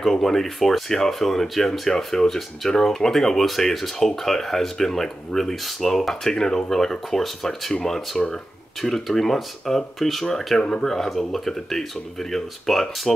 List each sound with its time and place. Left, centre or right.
0.0 s speech: centre